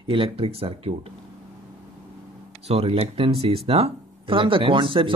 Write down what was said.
electric circuit. So reluctance is the from the concepts.